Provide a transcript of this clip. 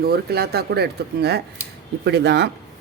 ஒரு கிளாத்தாக கூட எடுத்துக்கோங்க. இப்படி தான்.